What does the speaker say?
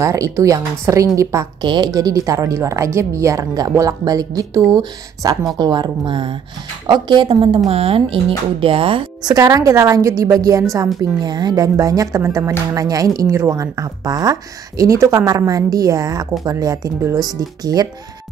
Itu yang sering dipakai, jadi ditaruh di luar aja biar nggak bolak-balik gitu saat mau keluar rumah. Oke teman-teman, ini udah. Sekarang kita lanjut di bagian sampingnya, dan banyak teman-teman yang nanyain ini ruangan apa. Ini tuh kamar mandi ya, aku akan liatin dulu sedikit.